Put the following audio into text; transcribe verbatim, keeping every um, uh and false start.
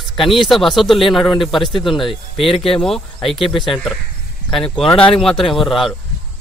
కనీస వసతులు లేనటువంటి పరిస్థితి ఉన్నది. పేరుకేమో ఐకేపీ సెంటర్, కానీ కొనడానికి మాత్రం ఎవరు రారు.